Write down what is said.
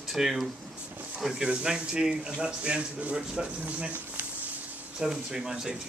2 would give us 19, and that's the answer that we're expecting, isn't it? 7, 3 minus 18.